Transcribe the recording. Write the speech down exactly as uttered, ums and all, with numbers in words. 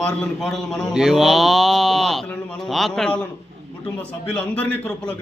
కుమారులను, కోడలను, మనవలను, దేవా, కుమార్తెలను, మనవలను, తాకండి. మనవరాలను, కుటుంబ సభ్యులందరినీ కృపలో.